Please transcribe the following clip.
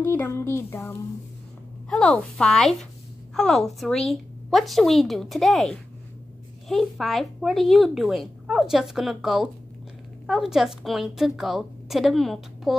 Dee dum dee dum. Hello, 5. Hello, 3. What should we do today? Hey, 5, what are you doing? I was just going to go to the multiple.